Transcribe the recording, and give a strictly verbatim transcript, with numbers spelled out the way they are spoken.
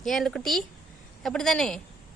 ஏன் குட்டி, அப்படி தானே?